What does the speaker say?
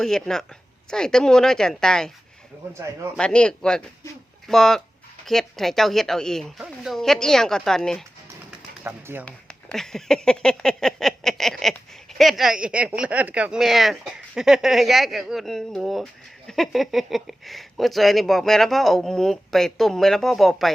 เฮ็ดเนาะใส่แตะหมูเนาะจันตาย เป็นคนใส่เนาะ บัดนี้ก็ บ่เฮ็ดให้เจ้าเฮ็ดเอาเองเฮ็ดอีหยังก็ตอนนี้ ตำเจียว เฮ็ดเอาเองเลิศกับแม่ ยายกับอุ่นหมู มื้อสวยนี่บอกแม่แล้วพ่อเอาหมูไปต้มแม่แล้วพ่อบอกไป